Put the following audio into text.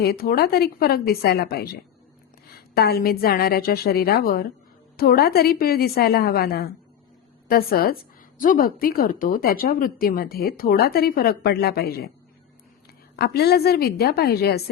थोडा तरी फरक दिसायला पाहिजे. तालमीत जाणाऱ्याच्या शरीरावर थोडा तरी पीळ दिसायला हवा ना. तसंच जो भक्ती करतो त्याच्या वृत्तीमध्ये थोडा तरी फरक पडला पाहिजे. आपल्याला जर विद्या पाहिजे असेल.